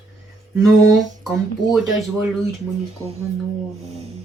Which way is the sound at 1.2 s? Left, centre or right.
Centre.